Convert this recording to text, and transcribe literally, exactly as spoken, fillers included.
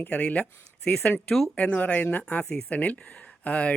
എനിക്കറിയില്ല. Season two എന്ന് പറയുന്ന ആ സീസണിൽ.